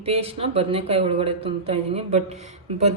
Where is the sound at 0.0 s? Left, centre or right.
Centre.